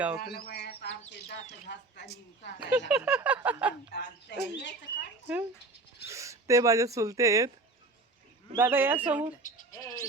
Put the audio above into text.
गावाकडे. ते माझ्या चुलते आहेत. दादा, या समोर.